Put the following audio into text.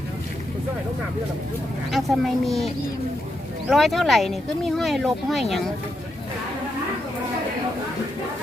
เอาทำไมมี ร้อยเท่าไหร่นี่คือมีห้อยลบห้อยหยัง